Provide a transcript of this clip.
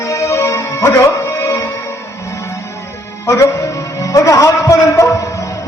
अगं अगं अगं, आजपर्यंत.